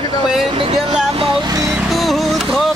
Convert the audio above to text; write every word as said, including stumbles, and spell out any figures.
बनि गेला मौगी तू।